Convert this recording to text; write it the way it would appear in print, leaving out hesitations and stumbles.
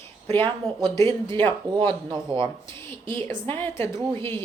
Прямо один для одного. І знаєте, другий.